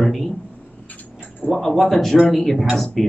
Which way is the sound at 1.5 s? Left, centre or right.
Centre.